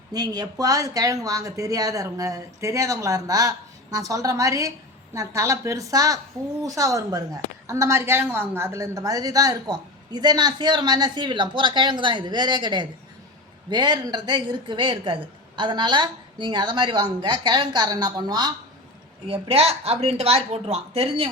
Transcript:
நீங்கள் எப்போவாவது கிழங்கு வாங்க தெரியாதவங்களா இருந்தால் நான் சொல்கிற மாதிரி நான் தலை பெருசாக பூசாக வரும் பாருங்க, அந்த மாதிரி கிழங்கு வாங்குங்க. அதில் இந்த மாதிரி தான் இருக்கும். இதை நான் சீவுற மாதிரினா சீவிடலாம், பூரா கிழங்கு தான் இது, வேறே கிடையாது. வேறுன்றதே இருக்கவே இருக்காது. அதனால் நீங்கள் அதை மாதிரி வாங்குங்க. கிழங்குக்காரன் என்ன பண்ணுவான், எப்படியா அப்படின்ட்டு வாரி போட்டுருவான். தெரிஞ்சவங்க.